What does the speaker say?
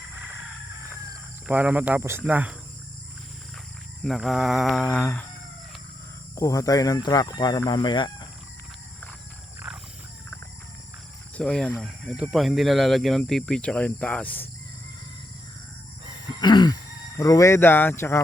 Para matapos na. Naka kuha tayo ng truck para mamaya. So ayan oh. Ito pa, hindi nalalagyan ng TP tsaka yung taas. Rueda tsaka.